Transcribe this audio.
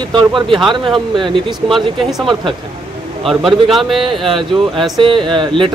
तौर पर बिहार में हम नीतीश कुमार जी के ही समर्थक हैं और बरबीघा में जो ऐसे लेटर।